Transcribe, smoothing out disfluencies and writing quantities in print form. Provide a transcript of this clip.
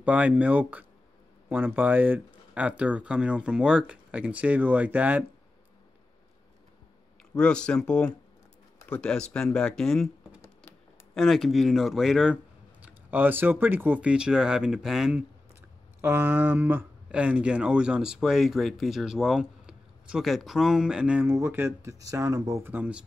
Buy milk, want to buy it after coming home from work, I can save it like that. Real simple. Put the S Pen back in, and I can view the note later. So pretty cool feature there, having the pen. And again, always on display, great feature as well. Let's look at Chrome, and then we'll look at the sound on both of them.